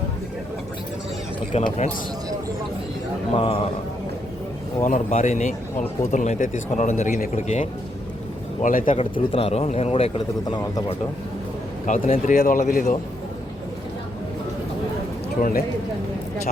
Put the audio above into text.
ఓకేనా ఫ్రెండ్స్, మా ఓనర్ భార్యని వాళ్ళ కూతుర్ని అయితే తీసుకుని రావడం జరిగింది ఇక్కడికి. వాళ్ళైతే అక్కడ తిరుగుతున్నారు, నేను కూడా ఇక్కడ తిరుగుతున్నాను వాళ్ళతో పాటు. కాకపోతే నేను తిరిగేది వాళ్ళకి తెలీదు. చూడండి.